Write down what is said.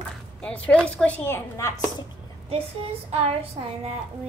And it's really squishy and not sticky. This is our slime that we